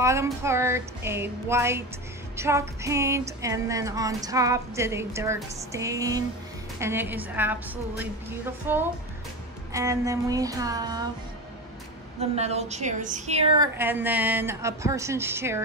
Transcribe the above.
Bottom part, a white chalk paint, and then on top did a dark stain, and it is absolutely beautiful. And then we have the metal chairs here, and then a Parsons chair.